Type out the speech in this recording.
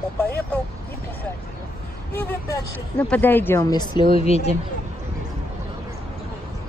Поэту и писателю. И вот дальше. Ну, подойдем, если увидим.